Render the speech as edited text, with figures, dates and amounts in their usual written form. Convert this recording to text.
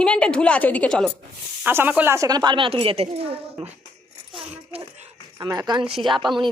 সিমেন্টের ধুলা আছে, ওইদিকে চলো। আস আমার করলে আসো, এখানে পারবে না তুমি যেতে। আমরা এখন সিজা আপামনি।